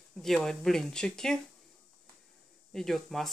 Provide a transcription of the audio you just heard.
Делать блинчики. Идет масло.